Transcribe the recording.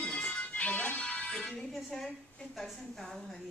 ¿Verdad? Que tienen que estar sentados ahí.